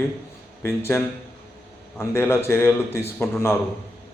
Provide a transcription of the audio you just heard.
Pension అందేలా చర్యలు తీసుకుంటున్నారు.